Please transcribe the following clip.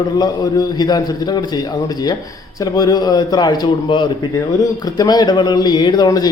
ഒരു ഹിതം അനുസരിച്ചിട്ട് അങ്ങോട്ട് ചെയ്യാം. ചിലപ്പോൾ ഒരു ഇത്ര ആഴ്ച കൂടുമ്പോൾ റിപ്പീറ്റ് ചെയ്യാം. ഒരു കൃത്യമായ ഇടവേളകളിൽ 7 തവണ.